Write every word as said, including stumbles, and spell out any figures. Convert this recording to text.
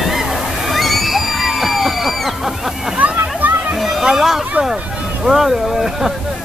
I lost them. Where are they?